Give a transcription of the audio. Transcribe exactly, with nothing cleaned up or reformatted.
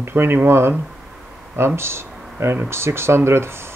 twenty-one amps and six hundred.